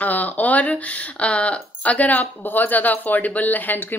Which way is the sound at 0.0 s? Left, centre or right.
Left.